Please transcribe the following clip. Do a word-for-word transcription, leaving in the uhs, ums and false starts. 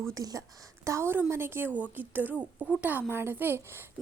ತವರು ಮನೆಗೆ ಹೋಗಿದ್ದರೂ ಊಟ ಮಾಡದೆ.